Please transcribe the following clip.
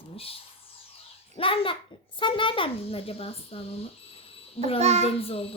Sen nereden bildin acaba aslan onu? Buranın deniz olduğunu.